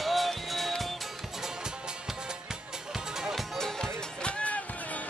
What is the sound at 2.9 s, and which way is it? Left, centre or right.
Music, centre.